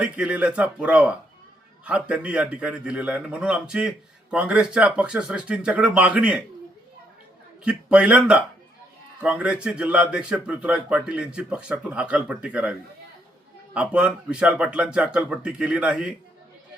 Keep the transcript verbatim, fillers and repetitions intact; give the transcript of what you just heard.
केलेल्याचा पुरावा हा त्यांनी या ठिकाणी दिलेला आहे. आणि म्हणून आमची काँग्रेसच्या पक्षश्रेष्ठींच्याकडे मागणी आहे की पहिल्यांदा काँग्रेसचे जिल्हाध्यक्ष पृथ्वीराज पाटील यांची पक्षातून हकालपट्टी करावी. आपण विशाल पाटलांची हकालपट्टी केली नाही.